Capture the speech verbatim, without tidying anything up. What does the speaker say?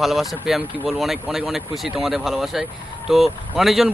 ভালোবাসা পেয়ে আমি কি বলবো, অনেক অনেক অনেক খুশি তোমাদের ভালোবাসায়। তো অনেকজন।